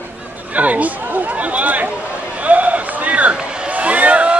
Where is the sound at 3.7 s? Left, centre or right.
Right.